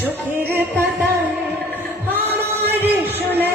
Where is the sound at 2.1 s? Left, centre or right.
Right.